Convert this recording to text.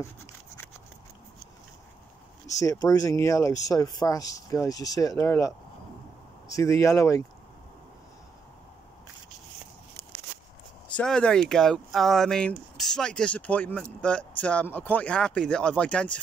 See it bruising yellow so fast, guys. You see it there, look. See the yellowing. So there you go. I mean, slight disappointment, but I'm quite happy that I've identified.